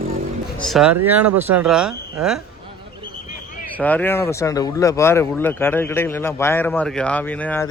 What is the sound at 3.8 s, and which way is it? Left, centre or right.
Speech, centre.